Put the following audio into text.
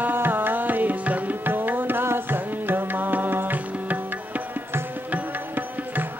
સંતોના સંગમાં.